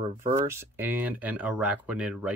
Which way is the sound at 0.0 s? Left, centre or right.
Centre.